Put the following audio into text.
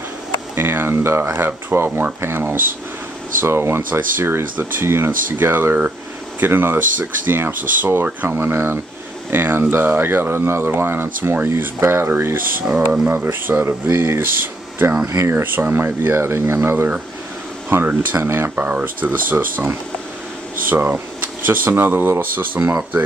And I have 12 more panels. So once I series the two units together, get another 60 amps of solar coming in, and I got another line on some more used batteries, another set of these down here, so I might be adding another 110 amp hours to the system. So just another little system update.